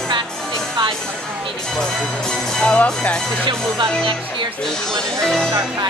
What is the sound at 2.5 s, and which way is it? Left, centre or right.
Music, centre.